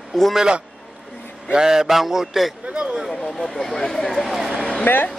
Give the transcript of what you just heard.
Wumela. Bango te. Mais.